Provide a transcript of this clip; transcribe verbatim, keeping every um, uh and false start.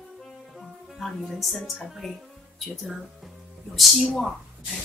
那你人生才会觉得有希望。哎。